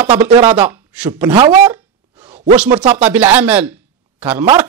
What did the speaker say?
بالإرادة شوبنهاور؟ واش مرتبطة بالعمل كارل.